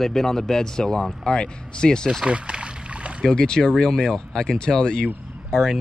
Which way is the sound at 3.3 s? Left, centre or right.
Centre.